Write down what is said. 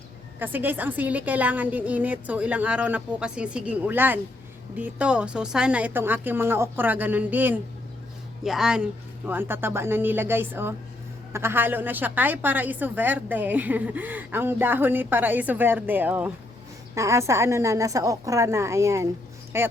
Kasi guys, ang sili kailangan din init. So ilang araw na po kasing siging ulan dito. So sana itong aking mga okra ganun din. Yan. O, ang tataba na nila guys, oh. Nakahalo na siya kay Paraiso Verde. Ang dahon ni Paraiso Verde, oh. Nasa ano na, nasa okra na, ayan. Kaya